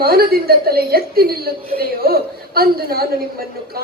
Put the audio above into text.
ಮಾನದಿಂದ ತಲೆ ಎತ್ತಿ ನಿಲ್ಲುತ್ತದೆಯೋ ಅಂದು ನಾನು ನಿಮ್ಮನ್ನು.